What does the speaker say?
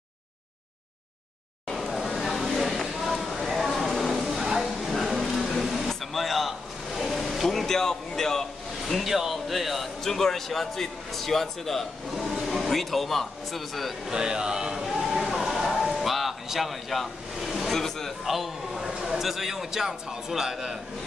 什么呀？红椒，红椒，红椒，对呀。中国人最喜欢吃的鱼头嘛，是不是？对呀。哇，很香很香，是不是？哦，这是用酱炒出来的。